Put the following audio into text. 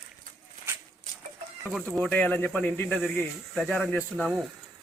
గుర్తుకు ఓటేయాలని చెప్పని ఇంటింటా తిరిగి ప్రచారం చేస్తున్నాము.